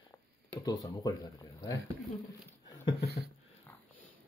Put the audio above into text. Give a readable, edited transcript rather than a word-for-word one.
お父さんもこれ食べてください。